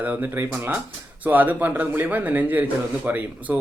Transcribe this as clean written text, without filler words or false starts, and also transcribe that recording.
அதை வந்து ட்ரை பண்ணலாம். ஸோ அது பண்ணுறது மூலியமாக இந்த நெஞ்செரிச்சல் வந்து குறையும். ஸோ